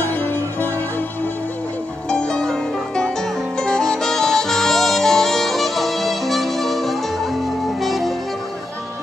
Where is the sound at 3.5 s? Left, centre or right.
Centre.